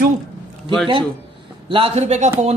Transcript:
ठीक है, लाख रुपए का फोन।